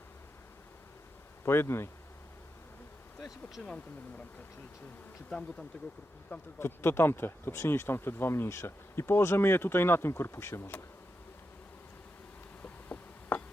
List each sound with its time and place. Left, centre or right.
1.5 s speech: left
3.2 s speech: centre
5.3 s speech: centre
6.6 s speech: left
12.6 s a sound: left